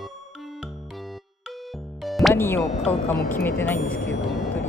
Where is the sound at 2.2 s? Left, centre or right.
Centre.